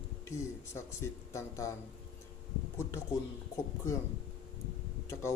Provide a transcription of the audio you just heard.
ที่ศักดิ์สิทธิ์ต่างๆ พุทธคุณครบเครื่อง จักร